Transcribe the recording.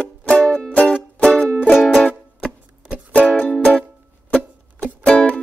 (no speech)